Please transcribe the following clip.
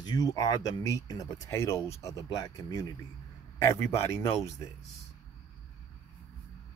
You are the meat and the potatoes of the black community. Everybody knows this.